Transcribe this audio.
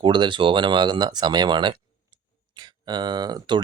കൂടുതൽ ശോഭനമാകുന്ന സമയമാണ്.